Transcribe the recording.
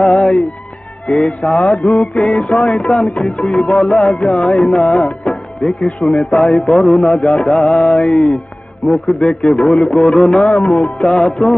কে সাধু কে শয়তান কিছুই বলা যায় না, দেখে শুনে তাই করো না যাচাই, মুখ দেখে ভুল করো না, মুখটা তো।